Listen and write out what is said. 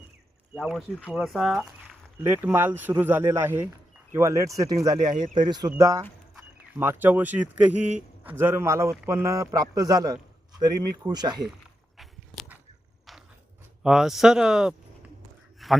यावर्षी थोडासा लेट माल सुरू झालेला आहे किंवा लेट सेटिंग झाली आहे, तरीसुद्धा मागच्या वर्षी इतकंही जर मला उत्पन्न प्राप्त झालं तरी मी खुश आहे. सर.